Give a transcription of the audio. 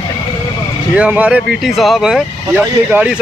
ये हमारे बीटी साहब हैं, ये अपनी गाड़ी।